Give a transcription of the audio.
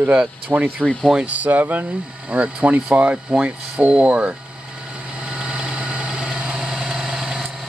At 23.7 or at 25.4.